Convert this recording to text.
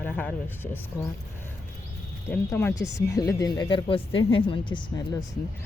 Harvest చేసుకోవాలి. ఎంత మంచి స్మెల్, దీని దగ్గరకు వస్తే మంచి స్మెల్ వస్తుంది.